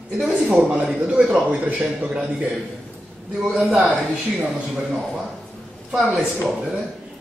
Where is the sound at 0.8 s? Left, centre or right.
Centre.